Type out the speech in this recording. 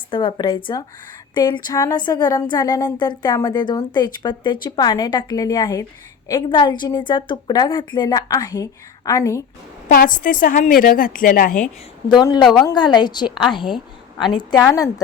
वापरायचं. तेल छान असं गरम झाल्यानंतर त्यामध्ये 2 तेजपत्त्याची पाने टाकलेली आहेत, एक दालचिनीचा तुकडा घातलेला आहे आणि 5 ते 6 मिरं घातलेला आहे, 2 लवंग घालायची आहे आणि त्यानंतर.